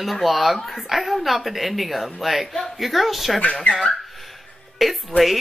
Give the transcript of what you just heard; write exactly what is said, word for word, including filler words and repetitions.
In the vlog, because I have not been ending them. Like, your girl's tripping, okay? It's late.